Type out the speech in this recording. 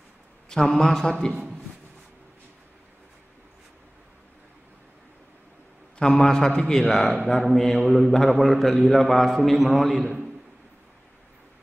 සම්මා සති. සම්මා සති කියලා ධර්මයේ ඔයගොල්ලෝ විභාග වලට ලියලා පාස් වුණේ මොනවද ලියලා?